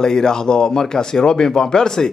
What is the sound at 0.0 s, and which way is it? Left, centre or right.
Speech, centre.